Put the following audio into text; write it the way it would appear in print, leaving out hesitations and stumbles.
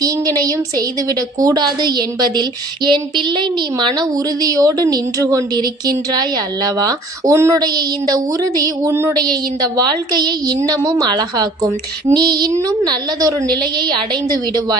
தீங்கினையும் செய்துவிடக் கூடாது என்பதில் என் பிள்ளை நீ மன உறுதியோடு நின்று கொண்டிருக்கின்றாய் அல்லவா? உன்னுடைய இந்த உறுதி உன்னுடைய இந்த வாழ்க்கையை இன்னமும் அழகாக்கும். நீ இன்னும் நல்லதொரு நிலையை அடைந்து விடுவாய்.